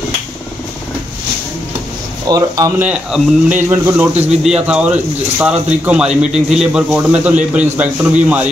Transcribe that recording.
और हमने मैनेजमेंट को नोटिस भी दिया था और 17 तारीख को हमारी मीटिंग थी लेबर कोर्ट में, तो लेबर इंस्पेक्टर भी हमारी।